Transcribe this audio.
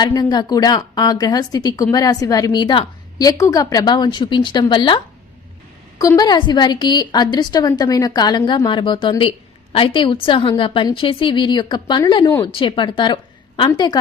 కారణంగా కూడా ఆ గ్రహస్థితి కుంభరాశి వారి మీద ఎక్కువగా ప్రభావం చూపించడం వల్ల కుంభరాశి వారికి అదృష్టవంతమైన కాలంగా మారబోతోంది. అయితే ఉత్సాహంగా పనిచేసి వీరి యొక్క పనులను చేపడతారు. అంతేకాదు.